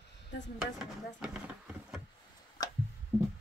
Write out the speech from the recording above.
دست من، دست من، دست من.